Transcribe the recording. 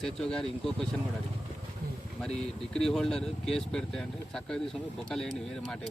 SHO గారు ఇంకో question కూడా అడిగారు. మరి degree holder case పెడితే అంటే చక్కగా తీసుకుని బొక్కలేండి, వేరే మాట.